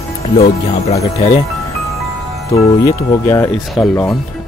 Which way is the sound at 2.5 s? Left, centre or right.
Centre.